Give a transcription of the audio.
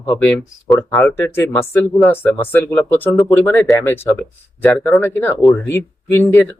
হবে, ওর হার্টের যে মাসেলগুলো আছে মাসেলগুলো প্রচন্ড পরিমাণে ড্যামেজ হবে, যার কারণে কিনা ওর হৃৎপিণ্ডের